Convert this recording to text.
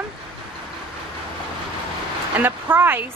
And the price